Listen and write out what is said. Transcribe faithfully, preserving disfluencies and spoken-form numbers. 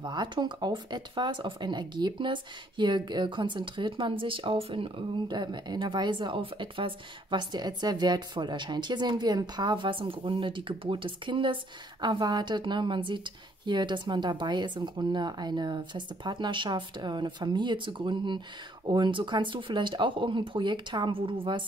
Erwartung auf etwas, auf ein Ergebnis. Hier äh, konzentriert man sich auf in irgendeiner Weise auf etwas, was dir als sehr wertvoll erscheint. Hier sehen wir ein Paar, was im Grunde die Geburt des Kindes erwartet. Ne? Man sieht hier, dass man dabei ist, im Grunde eine feste Partnerschaft, äh, eine Familie zu gründen. Und so kannst du vielleicht auch irgendein Projekt haben, wo du was